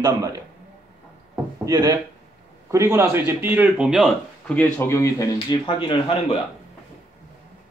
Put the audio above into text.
말이야. 이해돼? 그리고 나서 이제 B를 보면 그게 적용이 되는지 확인을 하는 거야.